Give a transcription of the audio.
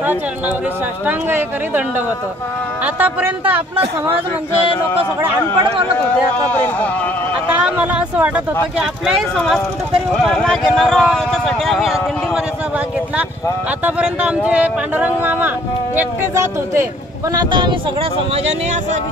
चरणावरी साष्टांग एकरी दंडवत. आतापर्यंत आपला समाज म्हणजे लोक सगळे अनपढ म्हणत होते आतापर्यंत. आता मला असं वाटत होतं की आपल्याही समाज कुठेतरी मागे येणार, याच्यासाठी आम्ही या दिंडीमध्ये सहभाग घेतला. आतापर्यंत आमचे पांडुरंग मामा एकटे जात होते, पण आता आम्ही सगळ्या समाजाने असा.